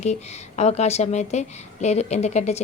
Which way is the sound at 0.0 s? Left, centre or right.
Left.